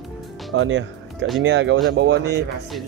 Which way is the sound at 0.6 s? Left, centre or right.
Right.